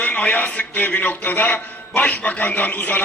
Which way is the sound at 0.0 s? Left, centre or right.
Left.